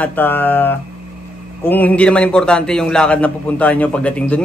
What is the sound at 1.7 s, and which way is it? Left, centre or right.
A man's voice, centre.